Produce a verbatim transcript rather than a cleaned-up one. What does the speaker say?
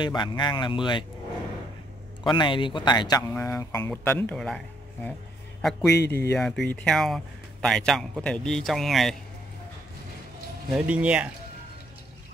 Bản ngang là mười. Con này thì có tải trọng khoảng một tấn trở lại. Đấy. Ắc quy thì tùy theo tải trọng có thể đi trong ngày. Đấy, đi nhẹ.